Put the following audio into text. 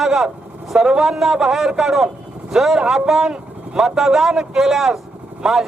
भागात सर्वांना बाहेर काढून जर आपण मतदान केल्यास माझ्या.